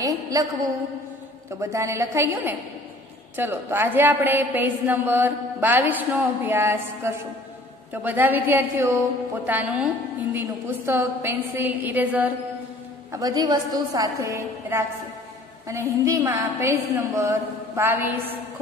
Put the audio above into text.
લખવું. તો બધાને લખાઈ ગયું ને? ચલો, તો આજે આપણે પેજ નંબર 22નો અભ્યાસ કરશું. તો બધા વિદ્યાર્થીઓ પોતાનું હિન્દીનું પુસ્તક, પેન્સિલ, ઇરેઝર આ બધી વસ્તુ સાથે રાખશે અને હિન્દીમાં પેજ નંબર 22.